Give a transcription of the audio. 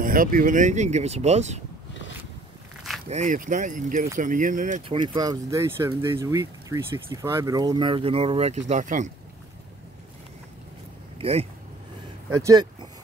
Help you with anything, give us a buzz. Okay, if not, you can get us on the internet 24 hours a day, 7 days a week, 365 at allamericanautowreckers.com. Okay, that's it.